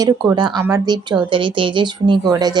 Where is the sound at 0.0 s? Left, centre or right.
Centre.